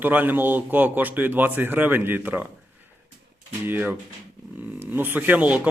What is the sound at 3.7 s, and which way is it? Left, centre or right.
Speech, right.